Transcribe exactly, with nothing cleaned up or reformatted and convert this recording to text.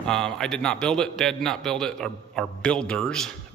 Um, I did not build it. Dad did not build it. Our, our builders.